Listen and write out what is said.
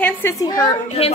Hand Sissy her.